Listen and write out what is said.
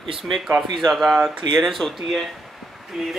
इसमें काफ़ी ज़्यादा क्लियरेंस होती है।